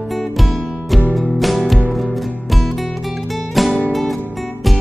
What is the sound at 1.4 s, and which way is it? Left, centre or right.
Music, centre.